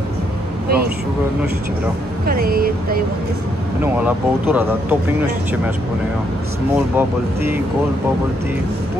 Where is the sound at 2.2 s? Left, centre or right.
Right.